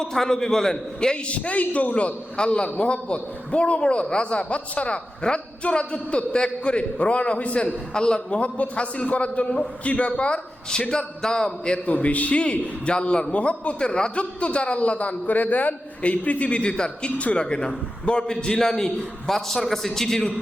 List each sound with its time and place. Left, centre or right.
0.0 s a man's voice: centre
1.1 s a man's voice: left
7.6 s a man's voice: left
11.9 s a man's voice: left; by 20.3 s centre